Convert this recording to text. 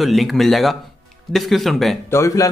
Link मिल जाएगा description पे। तो अभी फिलहाल।